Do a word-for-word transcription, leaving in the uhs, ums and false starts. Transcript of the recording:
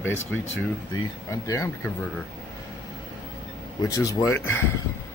Basically to the undamped converter, which is what